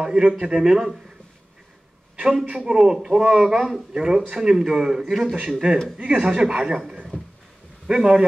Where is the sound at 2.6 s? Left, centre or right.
Centre.